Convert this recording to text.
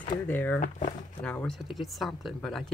Here, there, and I always have to get something, but I